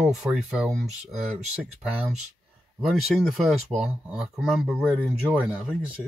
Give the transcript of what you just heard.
All three films, it was £6. I've only seen the first one, and I can remember really enjoying it. I think it's